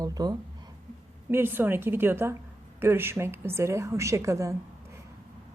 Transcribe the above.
Oldu. Bir sonraki videoda görüşmek üzere. Hoşça kalın.